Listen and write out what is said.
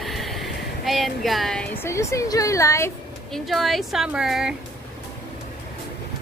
Ayan guys. So just enjoy life. Enjoy summer.